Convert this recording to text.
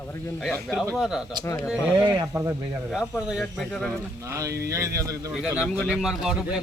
ವ್ಯಾಪಾರ ಅದು. ಏ, ವ್ಯಾಪಾರದಾಗ ಬೇಜಾರ. ವ್ಯಾಪಾರದಾಗ ಯಾಕೆ ಬೇಜಾರಾಗಲ್ಲ? ನಾನು ಹೇಳಿದೆ ಅಂದ್ರೆ ಈಗ ನಮಗೂ ನಿಮ್ಮವ್ರಿಗೂ.